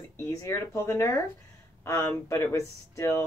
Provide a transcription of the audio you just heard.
Easier to pull the nerve, but it was still